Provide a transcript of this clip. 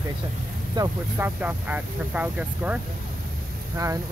Station. So we've stopped off at Trafalgar Square and